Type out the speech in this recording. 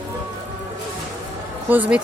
Kozmetik.